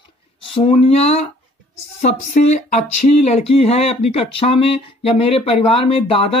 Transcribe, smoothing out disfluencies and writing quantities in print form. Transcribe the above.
सोनिया सबसे अच्छी लड़की है अपनी कक्षा में, या मेरे परिवार में दादा।